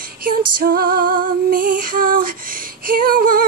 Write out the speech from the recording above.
You taught me how you were.